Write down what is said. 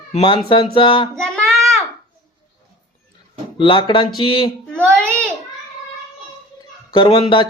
माणसांचा. जमाव. लाकडांची. मोळी. करवंदा.